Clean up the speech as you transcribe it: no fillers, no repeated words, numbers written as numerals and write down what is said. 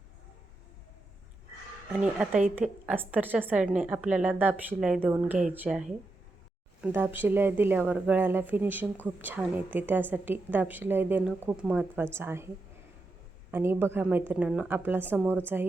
आणि आता इथे अस्तरच्या साईडने आपल्याला दाबशिलाई देऊन घ्यायची आहे. दाबशिलाई दिल्यावर गळ्याला फिनिशिंग खूप छान येते, त्यासाठी दाबशिलाई देणं खूप महत्त्वाचं आहे. आणि बघा मैत्रिणींनो, आपला समोरचाही.